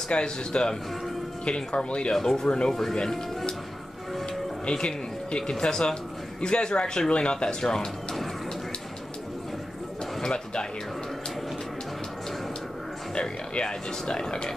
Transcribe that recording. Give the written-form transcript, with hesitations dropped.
This guy's just hitting Carmelita over and over again. And he can hit Kin'tessa. These guys are actually really not that strong. I'm about to die here. There we go. Yeah, I just died. Okay.